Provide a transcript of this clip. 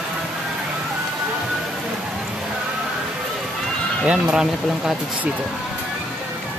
Ayan, marami na palang cottage dito.